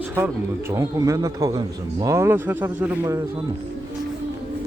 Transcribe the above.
차를 뭐 좋은 거 맨날 타고 다니면서 뭘로 새 차를 저리 뭐 해서.